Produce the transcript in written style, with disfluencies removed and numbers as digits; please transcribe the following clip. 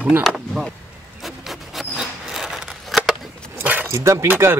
இதுதான் பிங்கா.